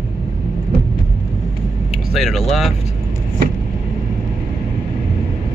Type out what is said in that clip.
Stay to the left.